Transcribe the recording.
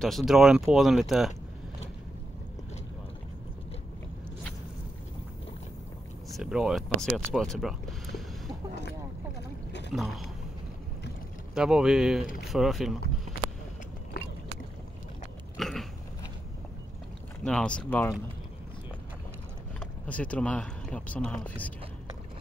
Där så drar den på den lite. Ser bra ut, man ser att spåret ser bra. No. Där var vi i förra filmen. Nu är hans varm. Här sitter de här japsarna här och fiskar.